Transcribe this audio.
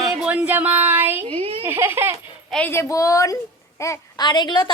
বোন জামাই, এই যে বোন, আর এগুলো।